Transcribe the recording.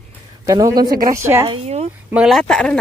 Kanugon sa grasya. Ayo. Mga lata ra na.